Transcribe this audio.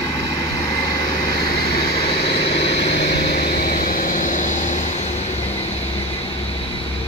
(no speech)